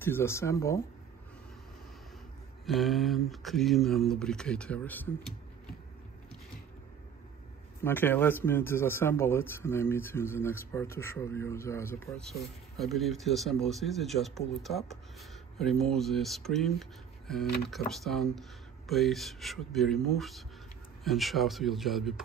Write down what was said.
Disassemble and clean and lubricate everything. Okay, let me disassemble it and I meet you in the next part to show you the other part. So I believe disassemble is easy, just pull it up, remove the spring, and capstan base should be removed and shaft will just be